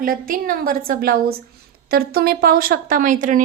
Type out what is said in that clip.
आपलं 3 नंबरचं ब्लाऊज. तर तुम्ही पाहू शकता मैत्रिणी.